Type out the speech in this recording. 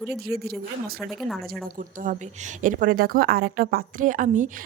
করে ধীরে ধীরে করে মশলাটাকে নাড়াচাড়া করতে হবে। এরপরে দেখো আর একটা পাত্রে আমি